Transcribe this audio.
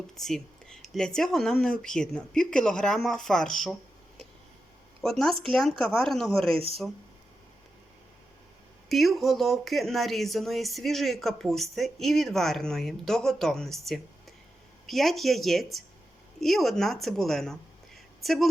Голубці. Для цього нам необхідно пів кілограма фаршу, одна склянка вареного рису, пів головки нарізаної свіжої капусти і відвареної до готовності, 5 яєць і одна цибулина.